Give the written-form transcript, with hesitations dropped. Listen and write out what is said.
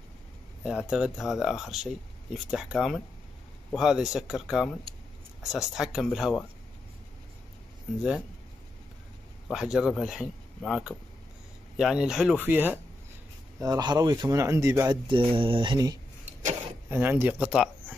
أعتقد هذا آخر شيء يفتح كامل، وهذا يسكر كامل أساس تتحكم بالهواء. زين، راح أجربها الحين معاكم. يعني الحلو فيها راح ارويكم. أنا عندي بعد هني، يعني عندي قطع.